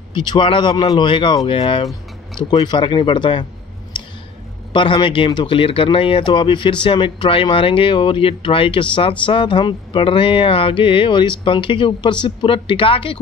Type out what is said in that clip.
पिछवाड़ा तो अपना लोहे का हो गया है तो कोई फ़र्क नहीं पड़ता है, पर हमें गेम तो क्लियर करना ही है। तो अभी फिर से हम एक ट्राई मारेंगे और ये ट्राई के साथ साथ हम बढ़ रहे हैं आगे और इस पंखे के ऊपर से पूरा टिका के।